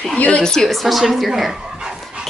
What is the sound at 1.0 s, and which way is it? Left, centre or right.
Dog, centre.